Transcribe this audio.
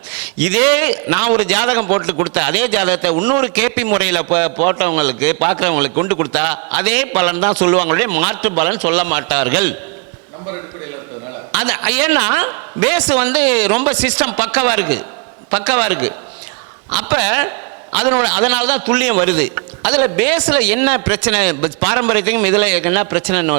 இதே நான் ஒரு ஜாதகம் போட்டு கொடுத்த அதே ஜாதகத்தை இன்னொரு கேபி முறையில் போட்டவங்களுக்கு பார்க்குறவங்களுக்கு கொண்டு கொடுத்தா அதே பலன் தான் சொல்லுவாங்களுடைய மாற்று பலன் சொல்ல மாட்டார்கள். நம்பர் அடிப்படையில் இருக்கிறதுனால. அது ஏன்னா பேஸ் வந்து ரொம்ப சிஸ்டம் பக்கவாக இருக்குது. அப்போ அதனால தான் துல்லியம் வருது. அதில் பேஸில் என்ன பிரச்சனை, பாரம்பரியத்துக்கும் இதில் என்ன பிரச்சனைன்னு.